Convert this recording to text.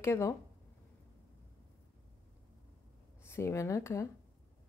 Quedó. Si ven acá.